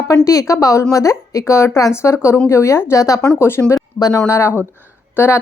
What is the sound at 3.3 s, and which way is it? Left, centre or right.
Speech, left.